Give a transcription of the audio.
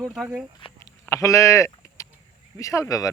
থাকে। আসলে বিশাল ব্যাপার।